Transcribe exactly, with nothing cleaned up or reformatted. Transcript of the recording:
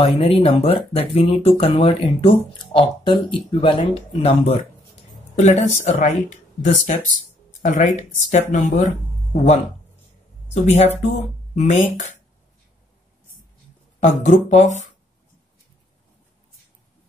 Binary number that we need to convert into octal equivalent number. So let us write the steps. I'll write step number one. So we have to make a group of